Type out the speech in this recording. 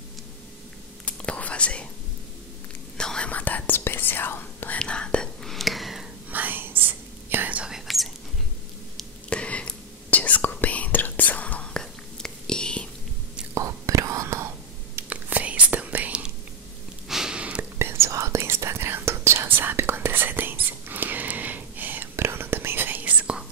Vou fazer. Não é uma data especial, não é nada. Mas eu resolvi fazer. Desculpem a introdução longa. E o Bruno fez também. Pessoal do Instagram tudo já sabe com antecedência. É, Bruno também fez o.